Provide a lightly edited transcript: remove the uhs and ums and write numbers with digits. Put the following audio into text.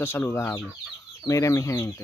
Saludable. Miren, mi gente.